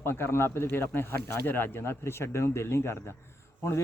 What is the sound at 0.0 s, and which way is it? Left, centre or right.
Speech, left.